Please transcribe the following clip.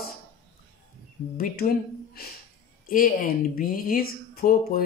Between A and B is 4.